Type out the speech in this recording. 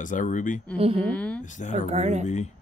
Is that ruby? Mm-hmm. Is that a ruby?